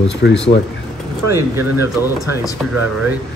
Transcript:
It's pretty slick. It's funny you can get in there with a little tiny screwdriver, right?